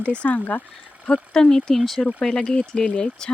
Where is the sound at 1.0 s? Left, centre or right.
Centre.